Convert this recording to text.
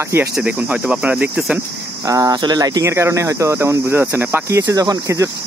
পাখি আসছে দেখুন, হয়তো আপনারা দেখতেছেন, আসলে লাইটিং এর কারণে হয়তো তেমন বোঝা যাচ্ছে না। পাখি এসে যখন খেজুর